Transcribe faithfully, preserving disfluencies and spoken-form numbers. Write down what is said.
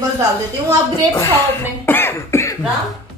बस डाल देती हूँ, आप ग्रेप्स खाओ अपने। राम।